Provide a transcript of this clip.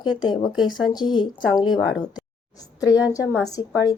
येते व केसांचीही चांगली वाढ होते. स्त्रियांच्या मासिक पाळीत.